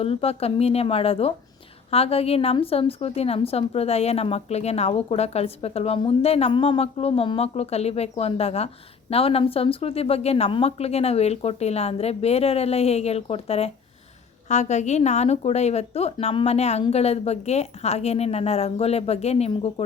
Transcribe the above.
ಸ್ವಲ್ಪ ಕಮ್ಮಿನೇ ಮಾಡೋದು. ಹಾಗಾಗಿ ನಮ್ಮ ಸಂಸ್ಕೃತಿ, ನಮ್ಮ ಸಂಪ್ರದಾಯ ನಮ್ಮ ಮಕ್ಕಳಿಗೆ ನಾವು ಕೂಡ ಕಲಿಸ್ಬೇಕಲ್ವ. ಮುಂದೆ ನಮ್ಮ ಮಕ್ಕಳು ಮೊಮ್ಮಕ್ಕಳು ಕಲಿಬೇಕು ಅಂದಾಗ ನಾವು ನಮ್ಮ ಸಂಸ್ಕೃತಿ ಬಗ್ಗೆ ನಮ್ಮ ಮಕ್ಕಳಿಗೆ ನಾವು ಹೇಳ್ಕೊಟ್ಟಿಲ್ಲ ಅಂದರೆ ಬೇರೆಯವರೆಲ್ಲ ಹೇಗೆ ಹೇಳ್ಕೊಡ್ತಾರೆ? ಹಾಗಾಗಿ ನಾನು ಕೂಡ ಇವತ್ತು ನಮ್ಮನೆ ಅಂಗಳದ ಬಗ್ಗೆ ಹಾಗೆಯೇ ನನ್ನ ರಂಗೋಲಿ ಬಗ್ಗೆ ನಿಮಗೂ ಕೂಡ.